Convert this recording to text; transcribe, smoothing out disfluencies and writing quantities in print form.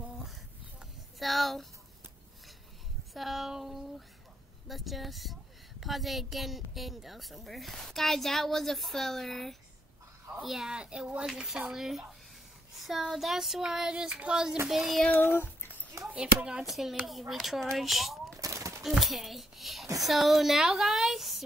So let's just pause it again and go somewhere. Guys, that was a filler. Yeah, it was a filler. So that's why I just paused the video and forgot to make it recharge. Okay, so now guys,